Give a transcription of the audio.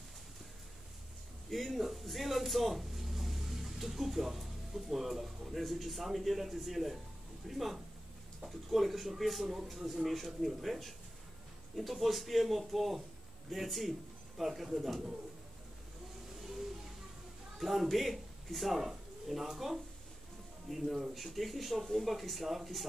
In zelenico tudi kupimo jo lahko, ne. Zdaj, če sami delate zele, je prima, tudi takole kakšno peso not zamešati ni odveč. In to pol spijemo po deci parkrat na dan. Plan B, kisava, enako. In še tehnična opomba, kisava.